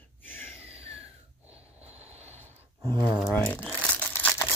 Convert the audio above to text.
All right.